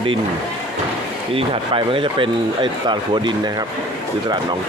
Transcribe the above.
ดิน ที่ถัดไปมันก็จะเป็นไอ้ตลาดหัวดินนะครับหรือตลาดหนอง